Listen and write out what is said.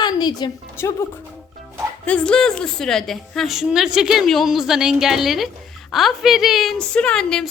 Anneciğim, çabuk. Hızlı hızlı sür hadi. Ha, şunları çekelim yolunuzdan engelleri. Aferin, sür annem.